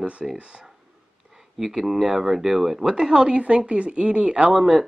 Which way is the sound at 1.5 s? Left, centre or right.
Centre.